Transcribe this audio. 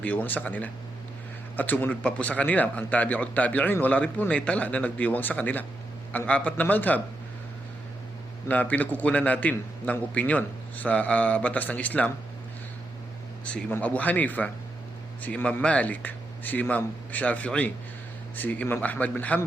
Nagdiwang sa kanila. At sumunod pa po sa kanila, ang tabi'ut tabi'in, wala rin po naitala na nagdiwang sa kanila. Ang apat na madhab na pinagkukunan natin ng opinyon sa batas ng Islam, si Imam Abu Hanifa, si Imam Malik, si Imam Shafi'i, si Imam Ahmad bin Hanbal.